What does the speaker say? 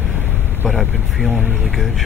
But I've been feeling really good.